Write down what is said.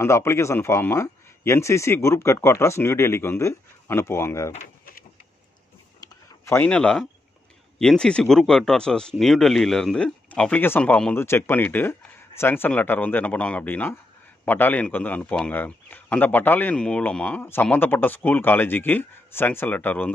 அந்த அப்ளிகேஷன் ஃபார்மை NCC group head quarters new டெல்லிக்கு வந்து அனுப்புவாங்க. ஃபைனலாக NCC group head quarters new டெல்லியிலேருந்து application form வந்து செக் பண்ணிவிட்டு சேங்ஷன் லெட்டர் வந்து என்ன பண்ணுவாங்க அப்படின்னா பட்டாலியனுக்கு வந்து அனுப்புவாங்க. அந்த பட்டாலியன் மூலமாக சம்மந்தப்பட்ட ஸ்கூல் காலேஜுக்கு சேங்ஷன் லெட்டர் வந்து.